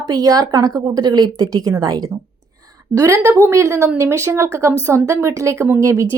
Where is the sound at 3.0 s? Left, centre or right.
Right.